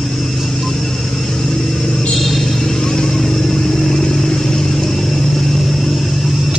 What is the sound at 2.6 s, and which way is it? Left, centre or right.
Vehicle, left.